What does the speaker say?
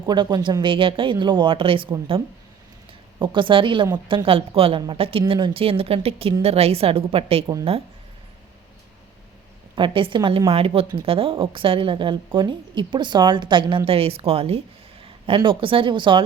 కూడా కొంచెం వేగాక ఇందులో వాటర్ వేసుకుంటాం. ఒక్కసారి ఇలా మొత్తం కలుపుకోవాలన్నమాట కింద నుంచి, ఎందుకంటే కింద రైస్ అడుగు పట్టేయకుండా, పట్టేస్తే మళ్ళీ మాడిపోతుంది కదా. ఒకసారి ఇలా కలుపుకొని ఇప్పుడు సాల్ట్ తగినంత వేసుకోవాలి. అండ్ ఒక్కసారి సాల్ట్.